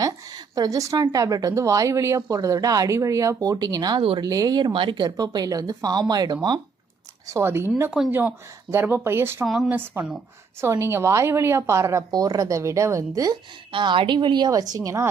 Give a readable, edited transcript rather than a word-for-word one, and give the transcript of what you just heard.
Progesterone tablet வந்து வாய் வழியாக போடுறத விட அடி வழியாக போட்டிங்கன்னா அது ஒரு லேயர் மாதிரி கர்ப்பப்பையில் வந்து ஃபார்ம் ஆகிடுமா. ஸோ அது இன்னும் கொஞ்சம் கர்ப்பப்பையை ஸ்ட்ராங்னஸ் பண்ணும். ஸோ நீங்கள் வாய் வழியாக போடுறதை விட வந்து அடி வழியாக வச்சிங்கன்னா.